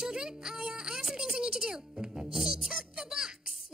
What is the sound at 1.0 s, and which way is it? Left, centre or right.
Music, centre.